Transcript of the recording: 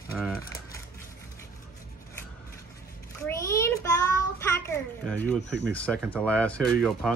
All right. Green Bell Packers. Yeah, you would pick me second to last. Here you go, Punk.